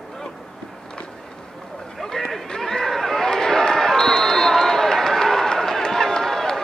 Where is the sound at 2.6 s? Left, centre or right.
Centre.